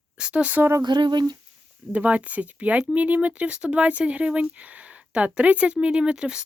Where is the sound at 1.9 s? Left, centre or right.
Right.